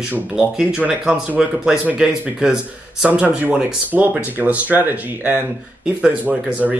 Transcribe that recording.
Blockage when it comes to worker placement games, because sometimes you want to explore a particular strategy, and if those workers are